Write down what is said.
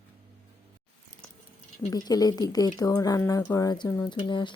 বিকেলের দিক দিয়ে তো রান্না করার জন্য চলে আসলাম।